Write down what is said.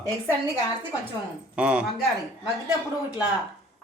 Eggs అన్ని కాసి కొంచెం మగ్గాలి. మగ్గితే అప్పుడు ఇట్లా.